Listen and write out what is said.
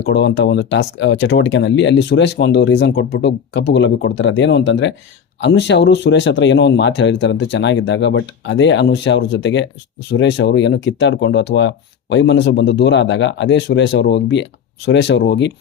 ಕೊಡುವಂಥ ಒಂದು ಟಾಸ್ಕ್ ಚಟುವಟಿಕೆನಲ್ಲಿ ಅಲ್ಲಿ ಸುರೇಶ್ಗೆ ಒಂದು ರೀಸನ್ ಕೊಟ್ಬಿಟ್ಟು ಕಪ್ಪು ಗುಲಾಬಿ ಕೊಡ್ತಾರೆ. ಅದೇನು ಅಂತಂದರೆ, ಅನುಷಾ ಅವರು ಸುರೇಶ್ ಹತ್ರ ಏನೋ ಒಂದು ಮಾತು ಹೇಳಿರ್ತಾರಂತೆ ಚೆನ್ನಾಗಿದ್ದಾಗ. ಬಟ್ ಅದೇ ಅನುಷಾ ಅವ್ರ ಜೊತೆಗೆ ಸುರೇಶ್ ಅವರು ಏನೋ ಕಿತ್ತಾಡ್ಕೊಂಡು ಅಥವಾ ವೈಮನಸ್ಸು ಬಂದು ದೂರ ಆದಾಗ ಅದೇ ಸುರೇಶ್ ಅವರು ಹೋಗಿ.